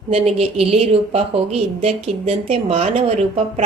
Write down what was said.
ನನಗೆ ಇಲಿ ರೂಪ ಹೋಗಿ ಇದ್ದಕ್ಕಿದ್ದಂತೆ ಮಾನವ ರೂಪ.